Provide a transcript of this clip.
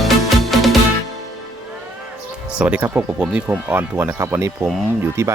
สวัสดีครับพบกับผมนิคมออนทัวร์นะครับวันนี้ผมอยู่ที่บ้าน